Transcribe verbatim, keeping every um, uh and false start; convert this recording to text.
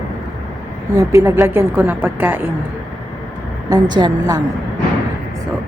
Yung pinaglagyan ko ng pagkain. Nandyan lang. So,